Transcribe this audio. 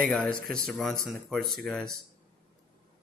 Hey guys, Christopher Bronson, the courts, you guys.